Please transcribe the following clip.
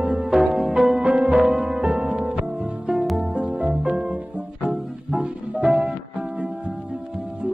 (no speech)